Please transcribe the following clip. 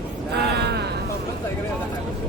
ใช่ความมั่นใจก็เลยอาจจะหายไป